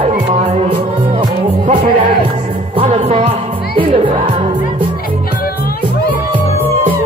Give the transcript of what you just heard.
My confidence on the floor in the ground.